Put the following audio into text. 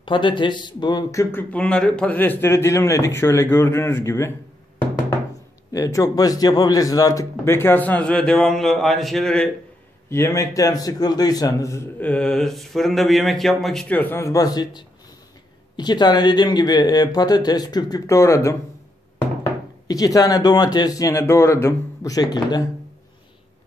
Patates, bu küp küp bunları patatesleri dilimledik şöyle gördüğünüz gibi. Çok basit yapabilirsiniz. Artık bekarsanız ve devamlı aynı şeyleri yemekten sıkıldıysanız, fırında bir yemek yapmak istiyorsanız basit. İki tane dediğim gibi patates küp küp doğradım. İki tane domates yine doğradım bu şekilde.